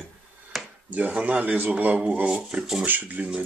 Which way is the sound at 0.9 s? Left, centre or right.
Right.